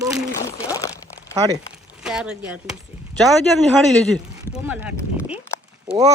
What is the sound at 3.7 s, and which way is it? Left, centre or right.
Speech, centre.